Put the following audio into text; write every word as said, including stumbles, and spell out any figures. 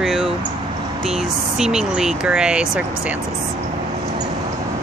Through these seemingly gray circumstances.